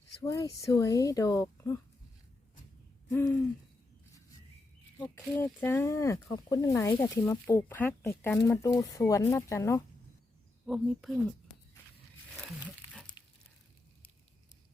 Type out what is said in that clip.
สวยสวยดอกเนาะ โอเคจ้า ขอบคุณหลายจ้ะที่มาปลูกผักด้วยกันมาดูสวนนะจ๊ะเนาะ โอ้มีผึ้ง